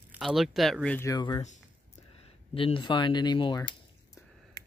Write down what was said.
I looked that ridge over, didn't find any more.